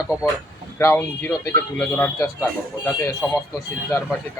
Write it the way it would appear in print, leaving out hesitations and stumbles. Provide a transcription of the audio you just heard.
খবর ground zero থেকে তুলে ধরার চেষ্টা করব, যাতে সমস্ত শিলচরবাসী।